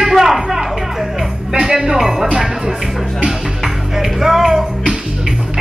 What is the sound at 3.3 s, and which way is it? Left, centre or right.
Music, centre.